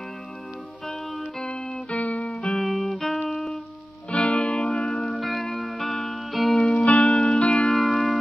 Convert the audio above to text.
(no speech)